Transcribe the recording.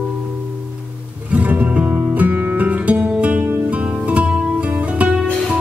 (no speech)